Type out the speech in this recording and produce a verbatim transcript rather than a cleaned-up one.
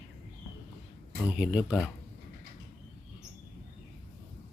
มองเห็นหรือเปล่า